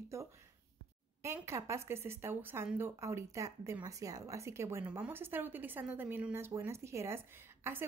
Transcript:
En capas que se está usando ahorita demasiado. Así que bueno, vamos a estar utilizando también unas buenas tijeras.